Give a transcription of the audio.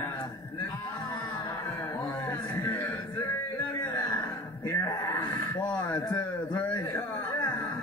Look at that. Yeah. 1, 2, 3.